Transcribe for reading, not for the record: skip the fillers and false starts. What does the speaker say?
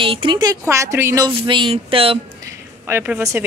R$ 34,90. Olha pra você ver.